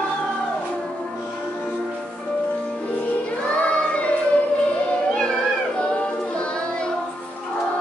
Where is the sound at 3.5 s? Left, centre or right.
Left.